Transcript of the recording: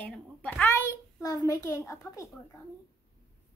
Animal. But I love making a puppy origami.